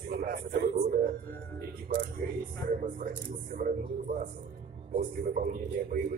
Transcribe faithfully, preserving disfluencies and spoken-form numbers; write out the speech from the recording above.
Семнадцатого года экипаж крейсера возвратился в родную базу после выполнения боевых.